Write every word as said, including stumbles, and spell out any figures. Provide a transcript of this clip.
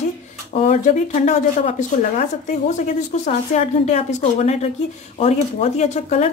और जब ये ठंडा हो जाए तब आप इसको लगा सकते हैं। हो सके तो इसको सात से आठ घंटे आप इसको ओवरनाइट रखिए और ये बहुत ही अच्छा कलर।